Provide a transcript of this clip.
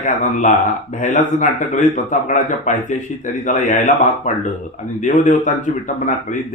आणला. भ्यायलाच नाटक करीत प्रतापगडाच्या पायथ्याशी त्यांनी त्याला यायला भाग पाडलं आणि देवदेवतांची विटंबना करीत.